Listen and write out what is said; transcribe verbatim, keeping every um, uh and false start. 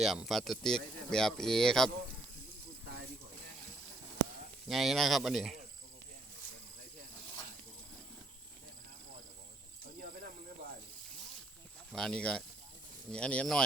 ยมพลาสติกแบบเอครับ ไงนะครับอันนี้ มานี่ก็ นี่อันนี้น้อย.